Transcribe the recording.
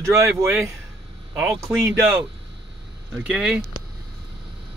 Driveway all cleaned out, okay?